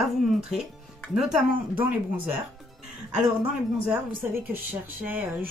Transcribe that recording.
À vous montrer, notamment dans les bronzers. Alors dans les bronzers, vous savez que je cherchais,